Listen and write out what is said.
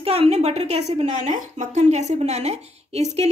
इसका हमने बटर कैसे बनाना है, मक्खन कैसे बनाना है, इसके।